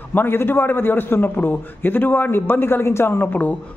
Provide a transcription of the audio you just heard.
మనం ఎదుటివాడి మీద ఏడుస్తున్నప్పుడు, ఎదుటివాడిని ఇబ్బంది కలిగించాలన్నప్పుడు.